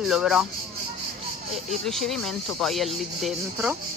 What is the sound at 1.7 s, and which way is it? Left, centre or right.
Speech, centre.